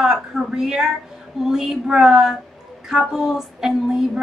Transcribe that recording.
career, Libra couples, and Libra.